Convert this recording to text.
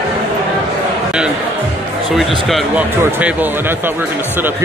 And so we just got walked to our table, and I thought we were going to sit up here.